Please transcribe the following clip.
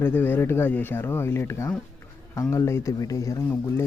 అయితే వెరైటీగా చేశారు, హైలైట్గా అంగళ్ళు అయితే పెట్టేశారు. ఇంకా బుల్లి.